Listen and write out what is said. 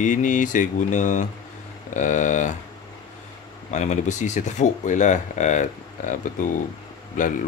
Ini saya guna mana-mana besi saya tepuk je lah, apa tu, belah.